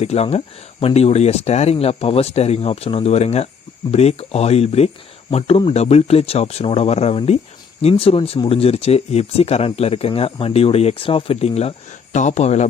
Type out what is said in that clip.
எடுத்துக்கலாங்க. வண்டியுடைய ஸ்டேரிங்கில் power steering option வந்து வருங்க. Break oil break மற்றும் டபுள் கிளச் ஆப்ஷனோட வர்ற வண்டி. இன்சூரன்ஸ் முடிஞ்சிருச்சு. எஃப்சி கரண்ட்டில் இருக்குங்க. வண்டியோட எக்ஸ்ட்ரா ஃபிட்டிங்கில் டாப் அவைலபிள்.